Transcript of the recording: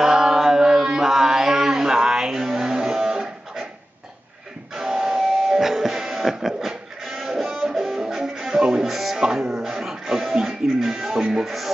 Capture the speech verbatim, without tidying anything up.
Of my mind. Oh, inspirer of the infamous.